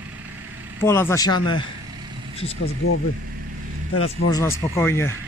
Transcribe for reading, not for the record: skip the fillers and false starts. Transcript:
Pola zasiane, wszystko z głowy. Teraz można spokojnie.